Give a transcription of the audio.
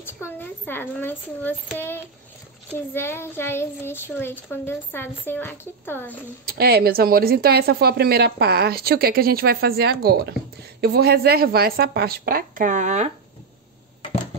Leite condensado, mas se você quiser, já existe o leite condensado sem lactose. É, meus amores, então essa foi a primeira parte. O que é que a gente vai fazer agora? Eu vou reservar essa parte pra cá.